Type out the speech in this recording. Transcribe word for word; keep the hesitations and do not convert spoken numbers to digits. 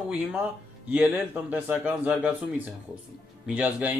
Ու հիմա ելել տնտեսական զարգացումից են խոսում։ Միջազգային։